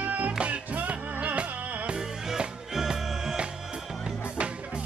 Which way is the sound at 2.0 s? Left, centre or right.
Centre.